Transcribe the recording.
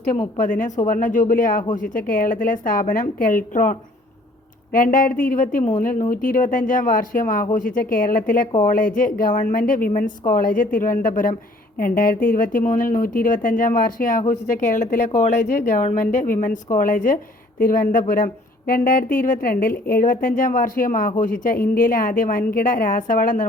30-ന് സുവർണ ജൂബിലി ആഘോഷിച്ച കേരളത്തിലെ സ്ഥാപനം കെൽട്രോൺ. 2023-ൽ 125-ാം വാർഷികം ആഘോഷിച്ച കേരളത്തിലെ college government women's college, Thiruvananthapuram. 2023-ൽ 125-ാം വാർഷികം ആഘോഷിച്ച കേരളത്തിലെ college government women's college, Thiruvananthapuram. 2022-ൽ 75-ാം വാർഷികം ആഘോഷിച്ച ഇന്ത്യയിലെ ആദ്യ വൻകിട രാസവള.